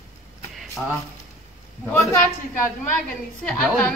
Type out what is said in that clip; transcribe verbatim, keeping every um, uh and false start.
A'a. Boka ce kaji magani sai Allah.